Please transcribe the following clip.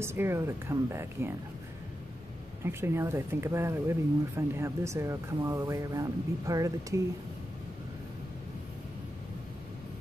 This arrow to come back in. Actually, now that I think about it, it would be more fun to have this arrow come all the way around and be part of the T.